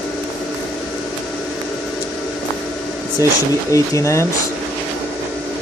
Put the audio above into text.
It's actually 18 amps.